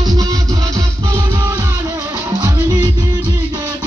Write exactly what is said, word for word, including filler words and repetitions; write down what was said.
అవినీతి.